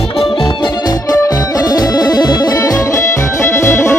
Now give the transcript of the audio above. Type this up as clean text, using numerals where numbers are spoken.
(no speech)